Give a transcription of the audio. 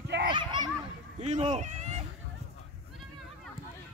Timo!